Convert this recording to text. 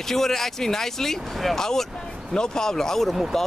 If she would have asked me nicely, I would, no problem. I would have moved all.